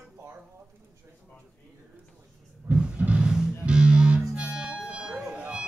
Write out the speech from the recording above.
Bar hopping and drank a bunch of beers and like.